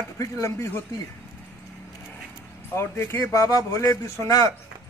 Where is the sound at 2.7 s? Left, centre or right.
Left.